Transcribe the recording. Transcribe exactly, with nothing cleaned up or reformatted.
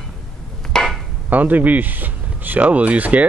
I don't think we use shovels. You scared?